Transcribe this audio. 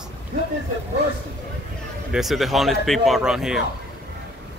Goodness and mercy. This is the homeless people around here.